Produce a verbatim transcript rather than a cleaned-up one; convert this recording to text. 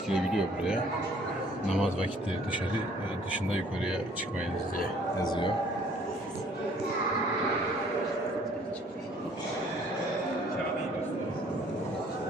Girebiliyor buraya. Namaz vakitleri dışarı, dışında yukarıya çıkmayınız diye yazıyor. Kabe'yi gösteriyor.